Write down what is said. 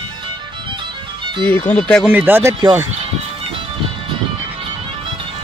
E quando pega umidade é pior.